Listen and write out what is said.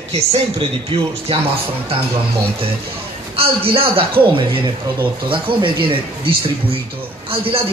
Che sempre di più stiamo affrontando a monte, al di là da come viene prodotto, da come viene distribuito, al di là di